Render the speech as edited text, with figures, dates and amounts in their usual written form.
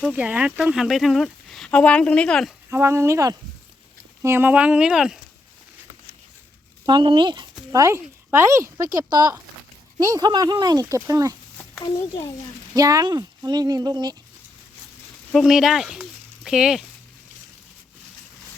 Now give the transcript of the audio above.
ลูกใหญ่อะต้องหันไปทางนู้น เอาวางตรงนี้ก่อน เอาวางตรงนี้ก่อน เนี่ยมาวางตรงนี้ก่อน วางตรงนี้ ไป ไป ไปเก็บต่อ นี่เข้ามาข้างในนี่เก็บข้างใน อันนี้แก่ยัง ยังอันนี้นี่ลูกนี้ ลูกนี้ได้ โอเค